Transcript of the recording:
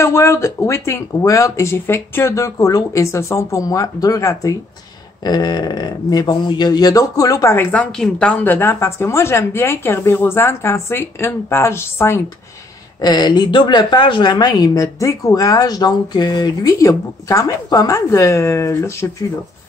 World Within World, et j'ai fait que deux colos et ce sont pour moi deux ratés. Mais bon, il y a d'autres colos, par exemple, qui me tentent dedans parce que moi, j'aime bien Kerby Rosanes quand c'est une page simple. Les doubles pages, vraiment, ils me découragent. Donc, lui, il y a quand même pas mal de... Là, je sais plus, là.